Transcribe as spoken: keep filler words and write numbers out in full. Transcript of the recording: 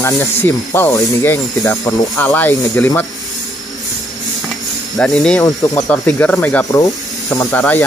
Tangannya simple ini geng, tidak perlu alay ngejelimet. Dan ini untuk motor Tiger Mega Pro, sementara yang